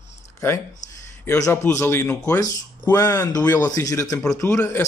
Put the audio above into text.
Ok? Eu já pus ali no coiso. Quando ele atingir a temperatura, é